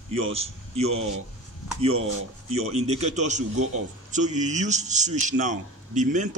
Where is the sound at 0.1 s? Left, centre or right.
Centre.